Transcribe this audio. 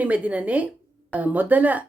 ದಿನನೇ ಮೊದಲ.